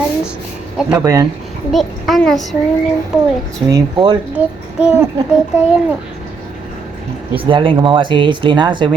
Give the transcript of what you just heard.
Ito, Ano ba yan? Di, ano, swimming pool. Swimming pool? Dito yun eh. Yes, darling, gumawa si Isley na swimming.